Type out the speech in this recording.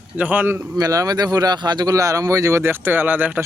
যখন মেলার মধ্যে পুরা কাজগুলো আরম্ভ হয়ে যাব, দেখতে আলাদা একটা।